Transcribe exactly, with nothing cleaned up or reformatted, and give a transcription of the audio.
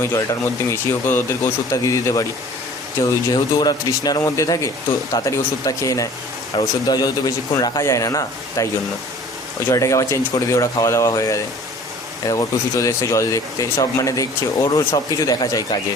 ওই জলটার মধ্যে মিশিয়ে ওকে ওদেরকে ওষুধটা দিয়ে দিতে পারি। যেহেতু ওরা তৃষ্ণার মধ্যে থাকে, তো তাড়াতাড়ি ওষুধটা খেয়ে নেয়। আর ওষুধ দেওয়া জল তো বেশিক্ষণ রাখা যায় না না তাই জন্য ওই জলটাকে আবার চেঞ্জ করে দিই, ওরা খাওয়া দাওয়া হয়ে গেলে। এরকম টুসু চলে এসেছে জল দেখতে, সব মানে দেখছে, ওরও সব কিছু দেখা চাই কাজে।